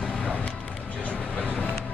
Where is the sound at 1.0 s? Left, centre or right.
Left.